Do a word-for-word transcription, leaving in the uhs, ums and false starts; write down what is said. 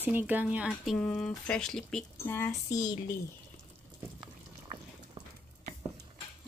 Sinigang yung ating freshly picked na sili.